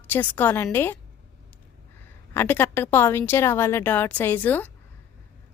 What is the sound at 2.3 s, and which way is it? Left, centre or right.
A woman's voice, centre.